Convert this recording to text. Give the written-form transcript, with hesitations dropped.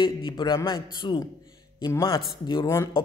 The Brahman too, im mouth dey run up.